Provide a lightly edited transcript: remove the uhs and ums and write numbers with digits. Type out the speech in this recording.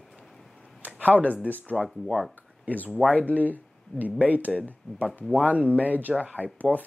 How does this drug work is widely debated, but one major hypothesis.